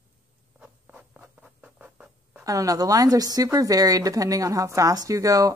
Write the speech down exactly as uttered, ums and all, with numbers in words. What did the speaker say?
I don't know, the lines are super varied depending on how fast you go.